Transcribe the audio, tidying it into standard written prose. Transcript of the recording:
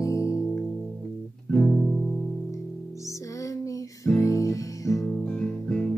Set me free.